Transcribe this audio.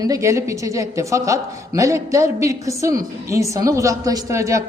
Gelip içecekti. Fakat melekler bir kısım insanı uzaklaştıracak.